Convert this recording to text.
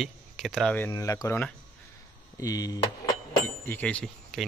Que traben la corona y que ahí sí, que ahí.